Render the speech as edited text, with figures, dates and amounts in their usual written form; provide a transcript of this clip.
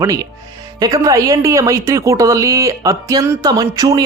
ಯಾಕಂದ್ರೆ INDA ಮೈತ್ರಿಕೂಟದಲ್ಲಿ ಅತ್ಯಂತ ಮುಂಚೂಣಿ.